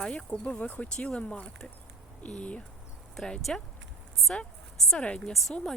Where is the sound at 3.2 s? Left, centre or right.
Centre.